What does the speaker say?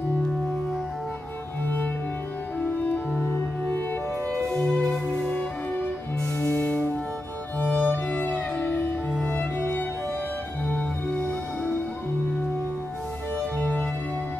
(no speech)